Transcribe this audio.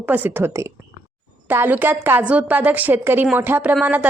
उपस्थित होते. तालुक्यात काजू उत्पादक शेतकरी मोठ्या प्रमाणात.